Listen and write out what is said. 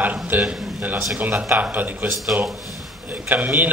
Parte, nella seconda tappa di questo cammino.